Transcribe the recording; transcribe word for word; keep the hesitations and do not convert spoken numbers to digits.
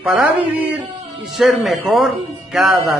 Para vivir y ser mejor cada